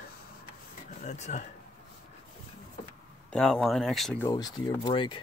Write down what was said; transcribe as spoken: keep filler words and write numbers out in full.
That's a, that line actually goes to your brake.